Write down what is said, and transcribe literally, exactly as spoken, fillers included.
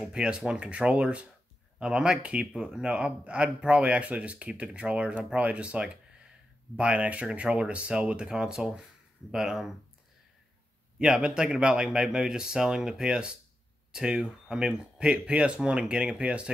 P S one controllers. Um, I might keep, no, I'd probably actually just keep the controllers. I'd probably just like buy an extra controller to sell with the console. But, um, yeah, I've been thinking about like maybe, maybe just selling the P S two. I mean, P, P S one and getting a P S two.